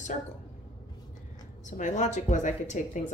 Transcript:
Circle. So my logic was I could take things